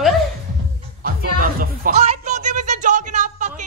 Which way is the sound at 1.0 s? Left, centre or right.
Right.